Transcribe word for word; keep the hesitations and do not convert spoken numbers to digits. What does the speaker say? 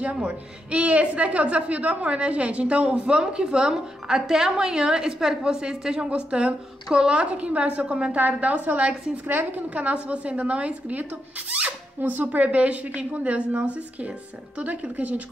De amor. E esse daqui é o desafio do amor, né, gente? Então, vamos que vamos. Até amanhã. Espero que vocês estejam gostando. Coloque aqui embaixo seu comentário, dá o seu like, se inscreve aqui no canal se você ainda não é inscrito. Um super beijo, fiquem com Deus e não se esqueça, tudo aquilo que a gente